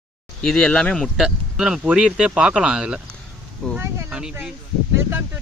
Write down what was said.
இது எல்லாமே முட்டை. வந்து நம்ம பொரியறதே பார்க்கலாம் அதில். ஓ, honey bees. Welcome to.